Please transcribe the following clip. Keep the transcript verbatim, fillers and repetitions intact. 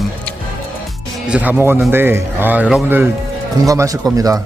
이제 다 먹었는데 아, 여러분들 공감하실 겁니다.